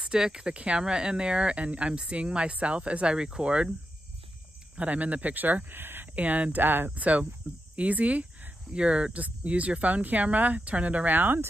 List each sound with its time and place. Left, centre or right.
0.0 s speech: centre
4.7 s speech: right
6.1 s speech: right
7.0 s speech: right
11.1 s speech: right